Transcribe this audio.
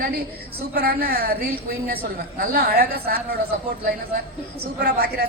முன்னாடி சூப்பரான ரீல் குயின்னே சொல்லுவேன். நல்லா அழகா சாரோட சப்போர்ட்ல என்ன சார் சூப்பரா பாக்கியராஜ்.